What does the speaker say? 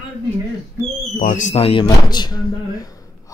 पाकिस्तान ये मैच।